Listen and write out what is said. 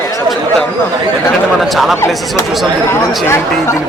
ఒకసారి చూద్దాం, ఎందుకంటే మనం చాలా ప్లేసెస్లో చూసాం దీని గురించి ఏంటి, దీని.